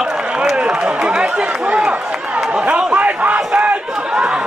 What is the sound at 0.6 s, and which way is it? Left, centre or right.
Run, centre.